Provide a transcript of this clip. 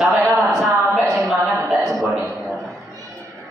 Sampai kapan? Sampai sing mangan entek segone.